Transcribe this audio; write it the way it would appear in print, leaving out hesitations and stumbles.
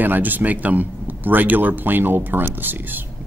And I just make them regular plain old parentheses.